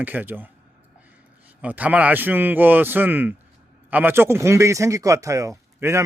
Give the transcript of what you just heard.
해야죠. 다만 아쉬운 것은 아마 조금 공백이 생길 것 같아요. 왜냐하면